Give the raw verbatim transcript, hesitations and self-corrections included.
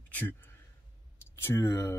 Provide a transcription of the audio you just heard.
Tu, tu, euh,